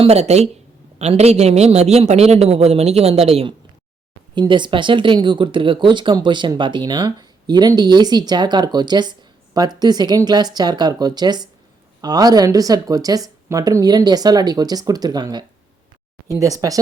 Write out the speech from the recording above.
சிதம்பரத்தை அன்றைய தினமே மதியம் 12:30 மணிக்கு வந்தடையும். இந்த ஸ்பெஷல் ட்ரெயினுக்கு கொடுத்துருக்க கோச் கம்போசிஷன் பார்த்தீங்கன்னா 2 AC chair car coaches, 10 second class chair car coaches, 6 unreserved coaches மற்றும் 2 எஸ்எல்ஆர்டி கோச்சஸ் கொடுத்துருக்காங்க. இந்த ஸ்பெஷல்